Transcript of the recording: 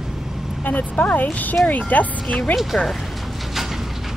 And it's by Sherri Duskey Rinker.